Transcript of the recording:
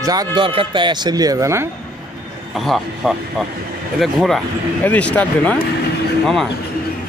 যার দরকার তাই এসে নিয়ে যাবে না। হ্যাঁ হ্যাঁ হ্যাঁ, এটা ঘোড়া, এটা স্টার্ট দিন। হ্যাঁ মামা।